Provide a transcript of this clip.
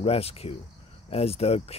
Rescue as the